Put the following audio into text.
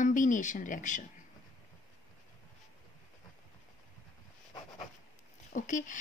Combination reaction. Okay.